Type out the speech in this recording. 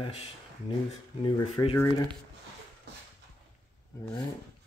New refrigerator. All right.